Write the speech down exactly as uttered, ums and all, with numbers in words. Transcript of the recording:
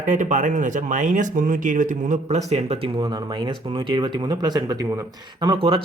ആയിട്ട് പറയുന്നതെന്ന് വെച്ചാൽ മൈനസ് മുന്നൂറ്റി എഴുപത്തി മൂന്ന് പ്ലസ് എൺപത്തി മൂന്നാണ്. മൈനസ് മുന്നൂറ്റി എഴുപത്തി മൂന്ന് പ്ലസ് എൺപത്തി മൂന്ന്. നമ്മൾ കുറച്ച്.